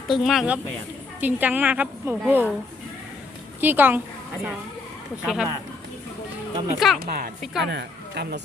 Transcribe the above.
ตึงมากครับ 8 จริงจังมากครับ โอ้โห กี่กล่อง อันเนี้ย โอเคครับ กำละ ปิดกล้อง 3 บาท ปิดกล้อง อันน่ะกำละ